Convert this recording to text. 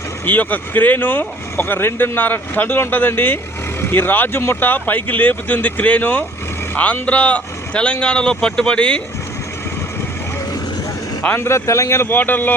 ఈ యొక్క క్రేను ఒక 2.5 టన్నులు ఉంటుందండి. ఈ రాజు ముఠ పైకి లేపుతుంది క్రేను. ఆంధ్ర తెలంగాణలో పట్టుబడి ఆంధ్ర తెలంగాణ బోర్డర్లో.